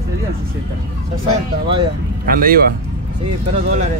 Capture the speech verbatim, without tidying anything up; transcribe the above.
Serían sesenta. sesenta, vaya. Anda iba. Sí, pero dólares.